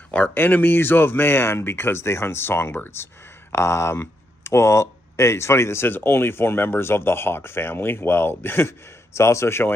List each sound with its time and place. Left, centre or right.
0.1 s speech: left